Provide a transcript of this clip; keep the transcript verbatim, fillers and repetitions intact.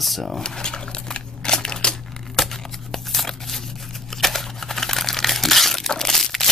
So.